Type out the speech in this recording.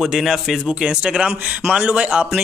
देना है फेसबुक या इंस्टाग्राम। मान लो भाई आपने